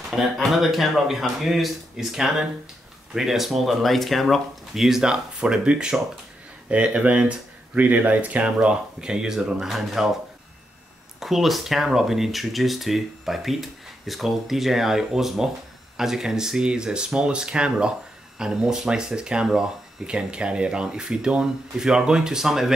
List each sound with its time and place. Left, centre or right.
0.1 s speech: centre
11.1 s speech: centre